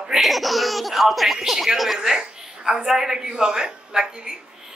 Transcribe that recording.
আমার প্র্যাঙ্কের শিকার হয়ে যায়, আমি জানি না কিভাবে, লাকিলি।